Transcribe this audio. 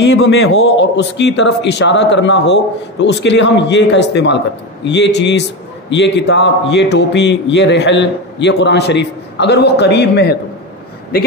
में हो और उसकी तरफ इशारा करना हो तो उसके लिए हम ये का इस्तेमाल करते हैं। ये चीज़, ये किताब, ये टोपी, ये रहल, ये कुरान शरीफ, अगर वो करीब में है तो। लेकिन।